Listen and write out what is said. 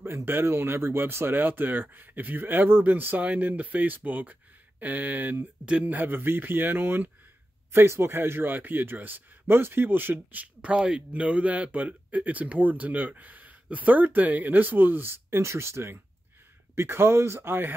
embedded on every website out there. If you've ever been signed into Facebook and didn't have a VPN on, Facebook has your IP address. Most people should probably know that, but it's important to note. The third thing, and this was interesting, because I